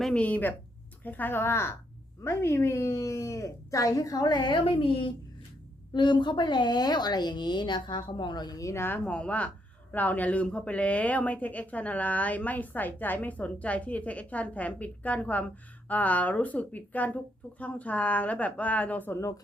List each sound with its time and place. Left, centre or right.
0.0 s speech: centre; by 5.1 s left
5.9 s speech: left
8.7 s speech: left
9.0 s speech: centre